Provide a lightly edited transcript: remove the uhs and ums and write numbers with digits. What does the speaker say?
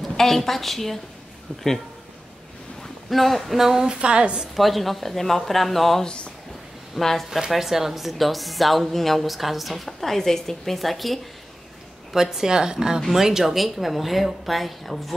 É empatia. O quê? Não, não faz, pode não fazer mal pra nós, mas pra parcela dos idosos, em alguns casos são fatais. Aí você tem que pensar que pode ser a mãe de alguém que vai morrer, o pai, o avô.